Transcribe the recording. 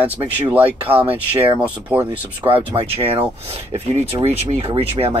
Make sure you like, comment, share. Most importantly, subscribe to my channel. If you need to reach me, you can reach me at my